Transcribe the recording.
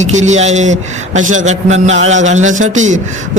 केली आहे. अशा घटनांना आळा घालण्यासाठी.